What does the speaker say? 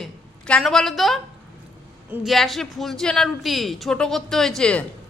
কেন বলো তো? গ্যাসে ফুলছে না রুটি, ছোট করতে হয়েছে।